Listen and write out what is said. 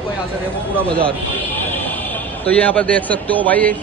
यहाँ से देखो पूरा बाजार। तो ये यहाँ पर देख सकते हो भाई।